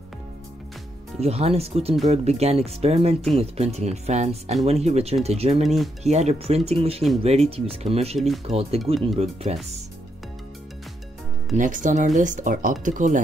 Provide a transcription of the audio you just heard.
Johannes Gutenberg began experimenting with printing in France, and when he returned to Germany, he had a printing machine ready to use commercially called the Gutenberg Press. Next on our list are optical.